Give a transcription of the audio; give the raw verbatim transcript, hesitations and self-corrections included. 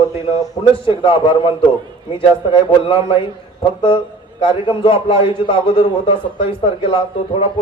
वतीनं पुनश्च एकदा आभार मानतो. मी जास्त काही बोलणार नाही. फक्त कार्यक्रम जो आपला आयोजित अगोदर होता सत्तावीस तारखेला, तो थोडा.